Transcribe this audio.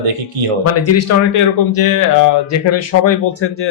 দেখি কি হয়। মানে জিনিসটা অনেকটা এরকম যে যেখানে সবাই বলছেন যে